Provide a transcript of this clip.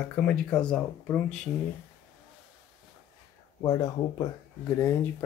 A cama de casal prontinha. Guarda-roupa grande.